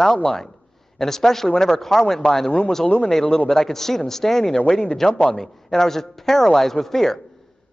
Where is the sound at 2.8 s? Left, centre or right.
Left.